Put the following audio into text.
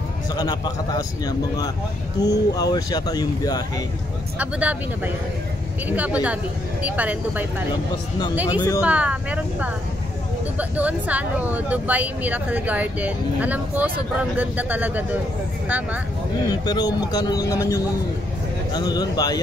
Saka napakataas niya, mga 2 hours yata yung biyahe. Abu Dhabi na ba yun? Feeling ko Abu Dhabi. Hindi pa rin, Dubai pa rin. Lampas ng ano Hindi, isa yun. pa. Meron pa. Doon sa ano, Dubai Miracle Garden. Alam ko, sobrang ganda talaga doon. Tama? Pero magkano lang naman yung ano doon, bayad.